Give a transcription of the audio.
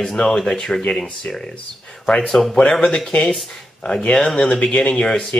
know that you're getting serious, right? So whatever the case, again, in the beginning, you're